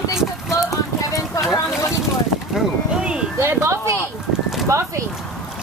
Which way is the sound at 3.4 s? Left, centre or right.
Right.